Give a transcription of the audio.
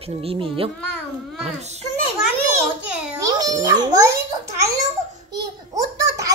미미 인형? 엄마, 엄마. 알았어. 근데 미미 어디예요? 미미 인형 머리도 다르고 이 옷도.